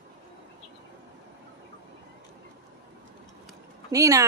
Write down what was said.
Nina.